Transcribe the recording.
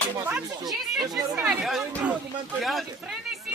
Чисто. Принесіть.